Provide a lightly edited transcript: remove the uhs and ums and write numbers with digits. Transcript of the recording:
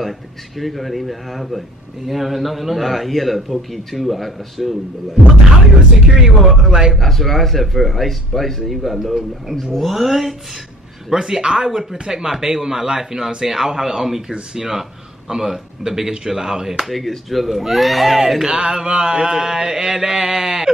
Like the security guard didn't even have like. Yeah, no. Nah, he had a pokey too, I assume, but like. What the, how are you a security guard? Like. That's what I said for Ice Spice, and you got no knocks. What? Bro, see, I would protect my bae with my life, you know what I'm saying? I would have it on me because, you know, I'm the biggest driller out here. Biggest driller. Yeah, come on, innit?